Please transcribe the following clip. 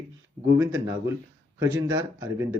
Govind Nagul, खजिनदार Arvind.